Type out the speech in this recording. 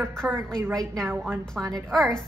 Currently right now on planet Earth.